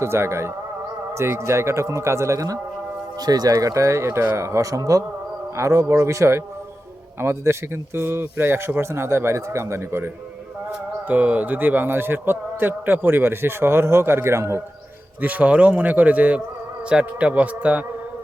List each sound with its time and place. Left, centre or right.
0.0 s a man's voice: right
3.2 s a man's voice: right
11.1 s a man's voice: right
15.2 s a man's voice: right